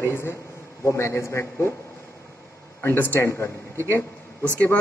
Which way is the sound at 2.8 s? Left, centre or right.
Left.